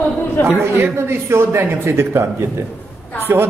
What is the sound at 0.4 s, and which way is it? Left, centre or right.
Speech, left.